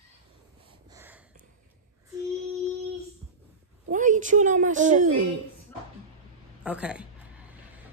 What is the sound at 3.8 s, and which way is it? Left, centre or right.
A woman's voice, right.